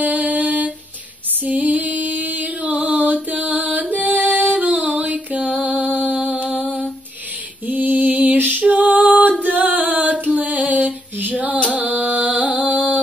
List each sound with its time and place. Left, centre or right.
0.0 s music: right
1.4 s female singing: right
3.0 s mantra: right
3.9 s female singing: right
4.7 s a sound: right
5.0 s music: right
5.5 s mantra: right
7.6 s a sound: right
8.5 s female singing: right
9.4 s singing: right
10.2 s music: right
11.8 s carnatic music: right